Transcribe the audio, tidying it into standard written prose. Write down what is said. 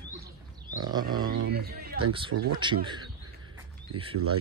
Thanks for watching. If you like.